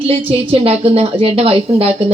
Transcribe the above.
ചേച്ചി ഉണ്ടാക്കുന്ന, ചേട്ടന്റെ വൈഫ് ഉണ്ടാക്കുന്ന.